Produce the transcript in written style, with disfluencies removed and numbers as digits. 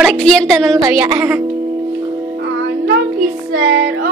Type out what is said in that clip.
Por accidente, no lo sabía. Don't be sad.